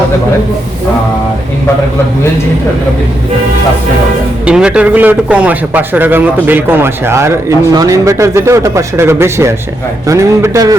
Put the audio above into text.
হতে পারে। আর ইনভার্টারগুলো ডুয়েল যেহেতু, এগুলো বিদ্যুৎ সাশ্রয় হবে। ইনভার্টারগুলো একটু কম আসে, 500 টাকার মতো বিল কম আসে। আর নন ইনভার্টার যেটা, ওটা 500 টাকা বেশি আসে। Non inverter.